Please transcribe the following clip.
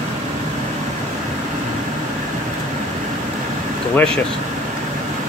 Delicious.